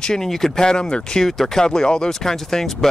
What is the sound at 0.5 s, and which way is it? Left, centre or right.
Speech, centre.